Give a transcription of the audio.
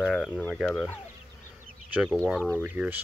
That, and then I got a jug of water over here.